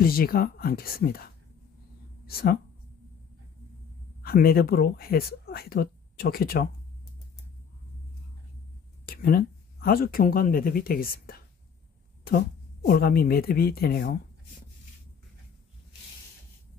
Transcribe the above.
풀리지가 않겠습니다. 그래서 한 매듭으로 해도 좋겠죠. 그러면은 아주 견고한 매듭이 되겠습니다. 더 올가미 매듭이 되네요.